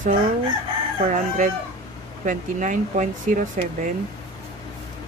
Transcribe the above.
So, 429.07.